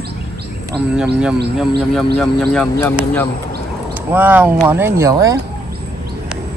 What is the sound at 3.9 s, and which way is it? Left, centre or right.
Speech, centre.